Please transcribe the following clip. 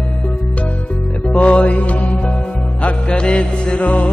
E poi accarezzerò.